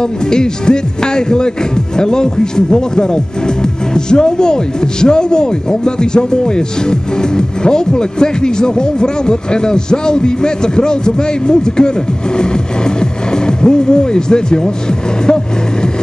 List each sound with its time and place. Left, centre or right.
0.0 s speech: left